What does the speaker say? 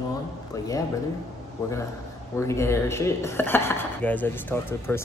On. But yeah, brother, we're gonna get our shit. Guys, I just talked to the person.